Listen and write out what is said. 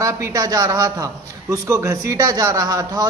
पीटा जा रहा था, उसको घसीटा जा रहा था।